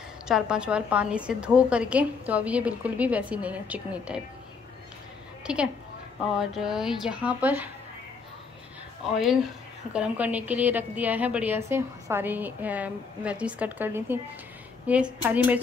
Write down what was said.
4-5 बार पानी से धो करके, तो अब ये बिल्कुल भी वैसी नहीं है, चिकनी टाइप, ठीक है। और यहाँ पर ऑयल गरम करने के लिए रख दिया है बढ़िया से, सारी वेजीज कट कर ली थी। ये हरी मिर्च।